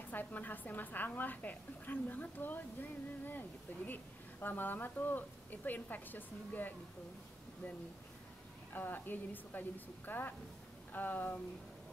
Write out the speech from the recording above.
Excitement khasnya Mas Aang lah, kayak keren banget loh, gitu. Jadi lama-lama tuh itu infectious juga gitu, dan ya jadi suka, jadi suka.